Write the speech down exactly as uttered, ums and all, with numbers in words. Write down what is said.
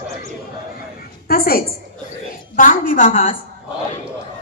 तसेच बालविवाहास.